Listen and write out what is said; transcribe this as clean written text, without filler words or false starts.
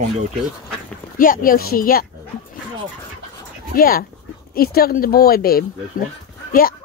One go too? Yep, Yoshi, yep. Yeah. He's talking to the boy, babe. This one? Yeah.